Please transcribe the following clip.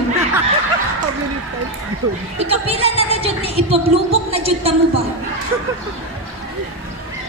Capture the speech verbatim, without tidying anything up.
How many times yun? Ikapila na na jud ni ipablubok na jud ta mo ba?